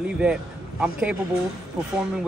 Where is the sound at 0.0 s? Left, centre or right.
Centre.